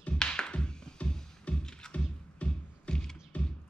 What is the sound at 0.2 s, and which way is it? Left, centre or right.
Music, left.